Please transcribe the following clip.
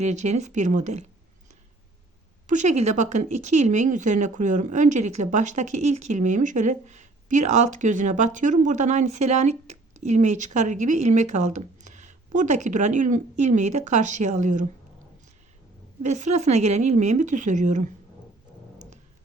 Bileceğiniz bir model. Bu şekilde bakın iki ilmeğin üzerine kuruyorum. Öncelikle baştaki ilk ilmeğimi şöyle bir alt gözüne batıyorum. Buradan aynı Selanik ilmeği çıkarır gibi ilmek aldım. Buradaki duran ilmeği de karşıya alıyorum. Ve sırasına gelen ilmeğimi düz örüyorum.